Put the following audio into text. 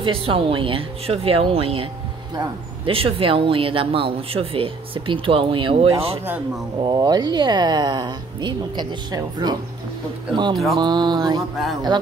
Ver sua unha. Deixa eu ver a unha. Tá. Deixa eu ver a unha da mão. Deixa eu ver. Você pintou a unha hoje? Da outra mão. Olha! Ih, não quer deixar eu ver. Pronto. Mamãe. Ela